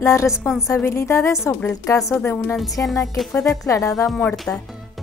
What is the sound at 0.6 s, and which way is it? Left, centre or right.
Speech, left.